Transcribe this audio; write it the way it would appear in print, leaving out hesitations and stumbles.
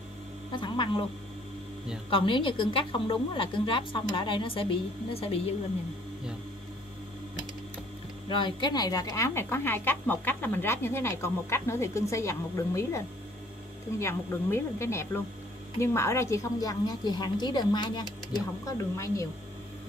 Nó thẳng băng luôn. Còn nếu như cưng cắt không đúng là cưng ráp xong là ở đây nó sẽ bị dư lên này. Rồi cái này là cái áo này có hai cách, một cách là mình ráp như thế này, còn một cách nữa thì cưng sẽ dằn một đường mí lên. Cưng dằn một đường mí lên cái nẹp luôn. Nhưng mà ở đây chị không dằn nha, chị hạn chế đường may nha, chị không có đường may nhiều.